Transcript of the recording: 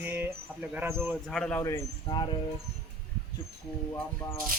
हे आपल्या घराजवळ झाडं लावलेले आहेत, नारळ, चिक्कू, आंबा.